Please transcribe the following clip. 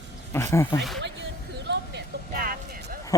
หมายถึงว่ายืนถือร่มเนี่ยตรงกลางเนี่ยแล้ว